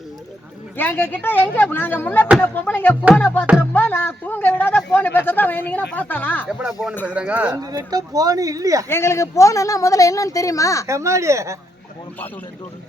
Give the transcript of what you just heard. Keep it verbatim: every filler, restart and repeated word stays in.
எங்க கிட்ட எங்க நாங்க முன்ன பின்ன பொம்பளைங்க போனை பாத்துறப்ப நான் தூங்க விடாத போன பேசுறத அவன் என்னைக்குன்னா பார்த்தானா? எப்படா போன் பேசுறாங்க? உங்ககிட்ட போனு இல்லையா? எங்களுக்கு போனுன்னா முதல்ல என்னன்னு தெரியுமா? எம்மாடி.